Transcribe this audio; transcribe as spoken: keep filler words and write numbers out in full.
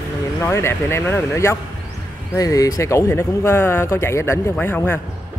Nói đẹp thì anh em nói mình nó dốc. Đây thì xe cũ thì nó cũng có có chạy ở đỉnh chứ không phải không ha.